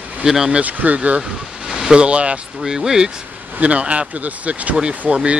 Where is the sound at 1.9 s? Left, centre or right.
Right.